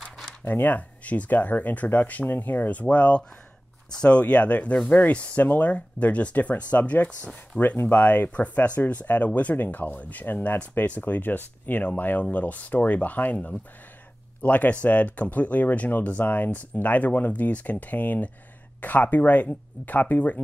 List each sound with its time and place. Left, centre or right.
0.5 s speech: left